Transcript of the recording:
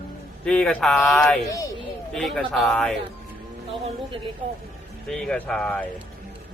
จี้กระชาย จี้กระชาย เราเอาลูกเล็กๆออก จี้กระชาย